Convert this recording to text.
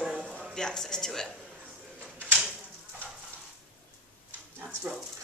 The access to it. That's wrong.